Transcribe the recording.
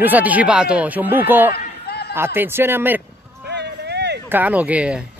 Uso anticipato, c'è un buco, attenzione a Mercano che